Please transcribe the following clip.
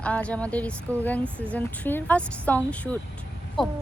আজ আমাদের school gang season 3-র first song shoot.